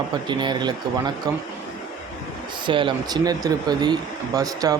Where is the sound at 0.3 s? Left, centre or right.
Centre.